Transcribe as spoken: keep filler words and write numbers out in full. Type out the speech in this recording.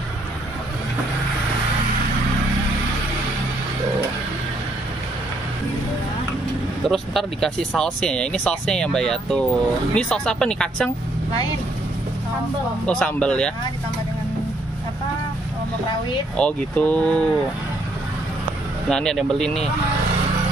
Tuh. Terus ntar dikasih sausnya ya. Ini sausnya ya Mbak ya tuh. Ini saus apa nih, kacang? Lain. Sambal. Oh, sambal ya. Nah, ditambah dengan apa? Lombok rawit. Oh gitu. Nah, ini ada yang beli nih.